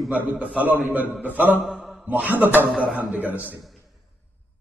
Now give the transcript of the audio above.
مربوط به فلان، این مربوط به فلان. ما همه برادر همدیگر هستیم.